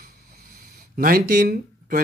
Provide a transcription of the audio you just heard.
19.